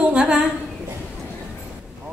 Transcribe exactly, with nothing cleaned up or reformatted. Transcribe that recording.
Luôn hả ba?